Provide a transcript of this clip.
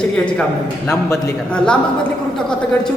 घ्यायचे काम नाही. लांब बदली करा. लांबच बदली करून टाकू आता. गडचिरोली.